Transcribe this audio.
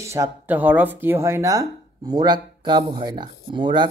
7টা হরফ কি হয় না? মুরাক্কাব হয় না।